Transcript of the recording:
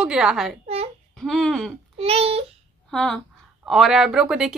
गया है। नहीं। हाँ, और एब्रो को देखिए।